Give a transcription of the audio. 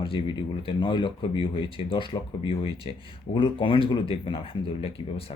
যে ভিডিওগুলোতে 9 লক্ষ ভিউ হয়েছে, 10 লক্ষ ভিউ হয়েছে, ওগুলোর কমেন্টসগুলো দেখবেন আলহামদুলিল্লাহ কীভাবে।